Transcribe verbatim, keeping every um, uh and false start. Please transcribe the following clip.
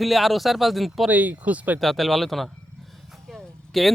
আরো চার পাঁচ দিন পরেই খোঁজ পাইতা, তাহলে ভালো হতো না? কে?